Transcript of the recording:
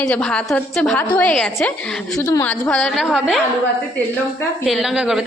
এই যে ভাত হচ্ছে, ভাত হয়ে গেছে, শুধু মাছ ভাজাটা হবে, আলু ভাতে তেল লঙ্কা, তেল লঙ্কা করবে।